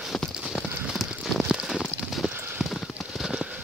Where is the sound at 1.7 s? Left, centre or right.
Centre.